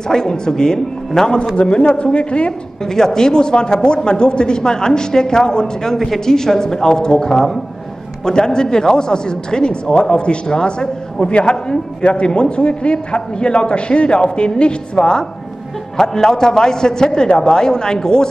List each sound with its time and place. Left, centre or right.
0.1 s speech: centre
1.6 s a man's voice: left
2.8 s a man's voice: centre